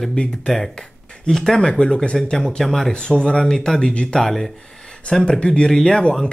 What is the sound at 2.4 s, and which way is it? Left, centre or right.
Speech, centre.